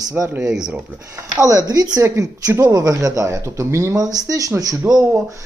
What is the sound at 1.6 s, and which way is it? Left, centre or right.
Speech, right.